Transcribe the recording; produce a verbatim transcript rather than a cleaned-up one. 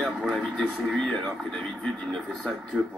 Pour l'inviter chez lui, alors que d'habitude il ne fait ça que pour